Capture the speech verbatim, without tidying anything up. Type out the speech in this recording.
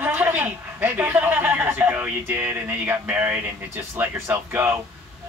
Maybe, maybe a couple years ago you did, and then you got married and you just let yourself go.